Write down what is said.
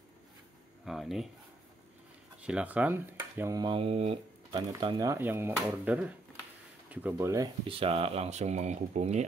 Nah, ini silakan yang mau tanya-tanya, yang mau order juga boleh, bisa langsung menghubungi.